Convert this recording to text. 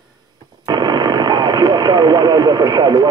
QSL 100%.